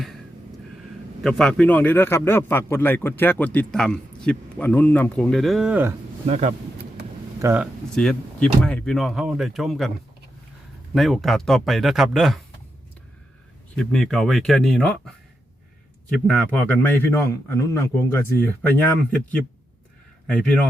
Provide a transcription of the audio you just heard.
ก็ฝากพี่น้องเด้อครับเด้อฝากกดไลค์กดแชร์กดติดตามคลิปอนุนนำโขงเด้อนะครับ ก็เสียคลิปมาให้พี่น้องเขาได้ชมกัน ในโอกาสต่อไปนะครับเด้อ คลิปนี้ก็เอาไว้แค่นี้เนาะ คลิปหน้าพอกันไหมพี่น้องอนุนนำโขงก็สิพยายามเฮ็ดคลิป ให้พี่น้อง